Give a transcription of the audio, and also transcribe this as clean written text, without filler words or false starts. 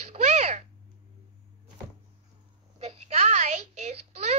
Square. The sky is blue.